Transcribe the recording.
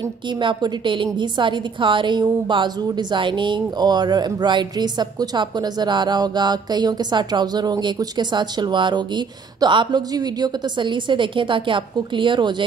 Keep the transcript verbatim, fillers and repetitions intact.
इनकी मैं आपको डिटेलिंग भी सारी दिखा रही हूँ, बाजू डिज़ाइनिंग और एम्ब्रॉयडरी सब कुछ आपको नज़र आ रहा होगा। कईयों के साथ ट्राउज़र होंगे, कुछ के साथ शलवार होगी। तो आप लोग जी वीडियो को तसल्ली से देखें ताकि आपको क्लियर हो जाए।